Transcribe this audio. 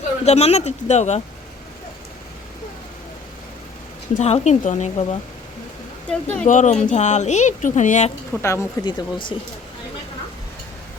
যা মান্নাত একটু দাও গা। ঝাল কিন্তু অনেক বাবা, গরম ঝাল, একটুখানি এক ফোঁটা মুখে দিতে বলছি।